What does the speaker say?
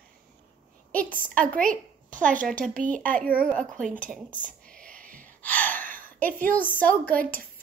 It's a great pleasure to be at your acquaintance. It feels so good to